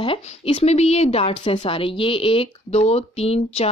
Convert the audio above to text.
है। इसमें भी ये डार्ट्स हैं सारे, ये 1 2 3 4।